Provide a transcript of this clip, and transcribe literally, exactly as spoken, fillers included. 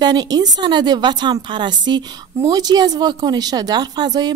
این سند وطن پرستی موجی از واکنش‌ها در فضای.